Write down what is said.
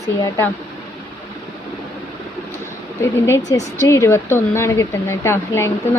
ചെയ്യാം കേട്ടോ. അപ്പോൾ ഇതിന്റെ ചെസ്റ്റ് 21 ആണ് കിട്ടുന്നത് കേട്ടോ. ലെങ്ത്ത്.